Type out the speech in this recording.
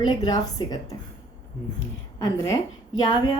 ಒಳ್ಳೆ ಗ್ರಾಫ್ ಸಿಗತ್ತೆ. ಅಂದರೆ ಯಾವ್ಯಾವ.